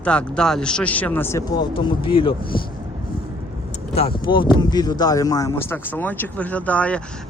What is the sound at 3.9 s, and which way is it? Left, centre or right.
Speech, left.